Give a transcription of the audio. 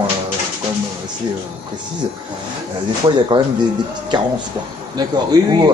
Quand même assez précise. Des fois, il y a quand même des petites carences, quoi. D'accord, oui.